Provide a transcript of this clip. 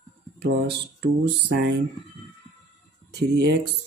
plus 2 sin 3x।